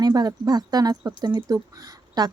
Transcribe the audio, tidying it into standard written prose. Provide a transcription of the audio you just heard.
भाजतानाच फक्त मी तूप टाक.